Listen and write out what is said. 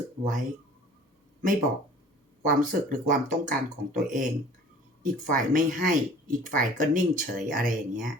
ไว้ ไม่บอกความรู้สึกหรือความต้องการของตัวเอง อีกฝ่ายไม่ให้ อีกฝ่ายก็นิ่งเฉยอะไรอย่างเงี้ย